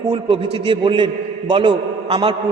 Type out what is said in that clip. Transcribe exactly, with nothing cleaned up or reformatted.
কুল প্রভৃতি দিয়ে বললেন, বলো আমার।